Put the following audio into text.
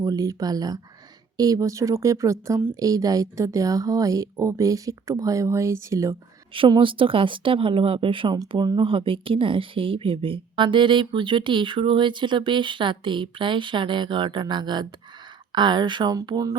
বলির পালা। এই বছর ওকে প্রথম এই দায়িত্ব দেওয়া হওয়ায় ও বেশ একটু ভয়ে ভয়েই ছিল, সমস্ত কাজটা ভালোভাবে সম্পূর্ণ হবে কি না সেই ভেবে। আমাদের এই পুজোটি শুরু হয়েছিল বেশ রাতেই, প্রায় 11:30 নাগাদ, আর সম্পূর্ণ।